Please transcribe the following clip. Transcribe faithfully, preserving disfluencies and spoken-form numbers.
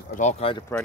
There's all kinds of perennials.